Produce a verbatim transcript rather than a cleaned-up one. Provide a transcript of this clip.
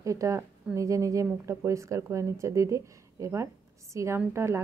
এটা নিজে নিজে মুখটা পরিষ্কার করে নিচ্ছে দিদি। এবার সিরামটা।